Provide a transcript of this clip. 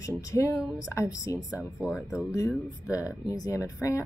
Tombs. I've seen some for the Louvre, the museum in France.